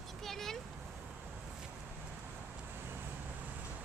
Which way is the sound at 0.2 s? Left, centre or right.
Centre.